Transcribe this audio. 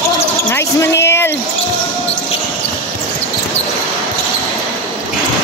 Nice, Manil.